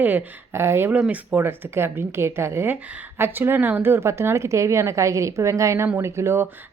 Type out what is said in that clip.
எவ்வளோ மிஸ் போடுறதுக்கு அப்படின்னு கேட்டார். ஆக்சுவலாக நான் வந்து ஒரு 10 நாளைக்கு தேவையான காய்கறி, இப்போ வெங்காயம்னா 3 கிலோ.